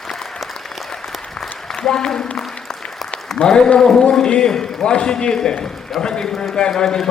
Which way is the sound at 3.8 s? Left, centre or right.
Centre.